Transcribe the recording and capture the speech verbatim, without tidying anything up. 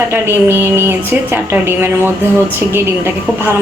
চারটা ডিম নিয়ে নিয়েছি। চারটা ডিমের মধ্যে হচ্ছে গিয়ে ডিমটাকে খুব ভালো।